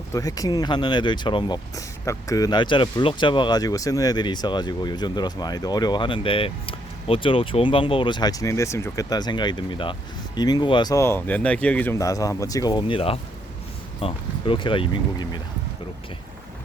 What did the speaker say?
또 해킹하는 애들처럼 막 딱 그 날짜를 블럭 잡아가지고 쓰는 애들이 있어가지고 요즘 들어서 많이들 어려워하는데 모쪼록 좋은 방법으로 잘 진행됐으면 좋겠다는 생각이 듭니다. 이민국 와서 옛날 기억이 좀 나서 한번 찍어봅니다. 이렇게가 이민국입니다. 이렇게.